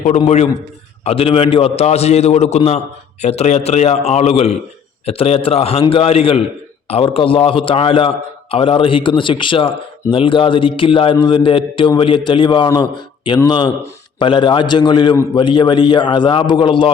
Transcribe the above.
പ്പെടുമ്പോഴും അതിനുവേണ്ടി ഒത്താശ ചെയ്തു കൊടുക്കുന്ന എത്രയെത്രയ ആളുകൾ, എത്രയെത്ര അഹങ്കാരികൾ, അവർക്ക് അല്ലാഹു തആല അവരർഹിക്കുന്ന ശിക്ഷ നൽകാതിരിക്കില്ല എന്നതിന്റെ ഏറ്റവും വലിയ തെളിവാണ് എന്ന് പല രാജ്യങ്ങളിലും വലിയ വലിയ അദാബുകൾ അല്ലാഹു.